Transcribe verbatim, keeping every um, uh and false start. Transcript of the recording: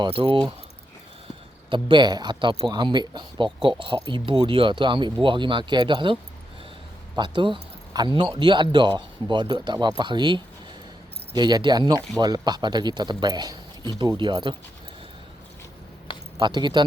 Tu tebel ataupun ambil pokok hak ibu dia tu, ambil buah pergi makan dah tu. Lepas tu anak dia ada, bodok tak berapa hari dia jadi anak buah lepas pada kita tebel ibu dia tu. Lepas tu kita.